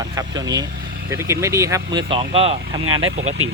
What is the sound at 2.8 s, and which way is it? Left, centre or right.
Speech, right.